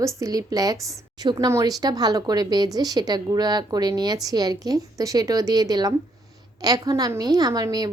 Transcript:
Chilli flakes, শুকনো মরিচটা ভালো করে বেজে সেটা গুঁড়া করে নিয়েছি আর কি, তো সেটাও দিয়ে দিলাম। এখন আমি আমার মেয়ে।